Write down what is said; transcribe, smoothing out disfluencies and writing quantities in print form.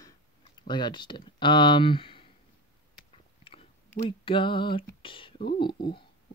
Like I just did. We got... Ooh.